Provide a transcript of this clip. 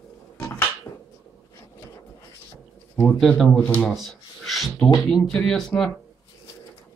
Вот это вот у нас что интересно?